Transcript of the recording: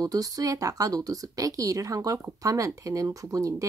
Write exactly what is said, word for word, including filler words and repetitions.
노드 수에다가 노드 수 빼기 일을 한 걸 곱하면 되는 부분인데.